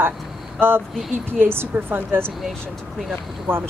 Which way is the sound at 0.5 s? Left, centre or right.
Right.